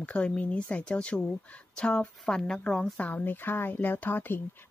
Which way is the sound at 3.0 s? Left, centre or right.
Left.